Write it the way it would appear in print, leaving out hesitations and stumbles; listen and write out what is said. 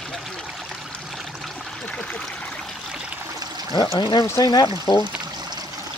Well, I ain't never seen that before.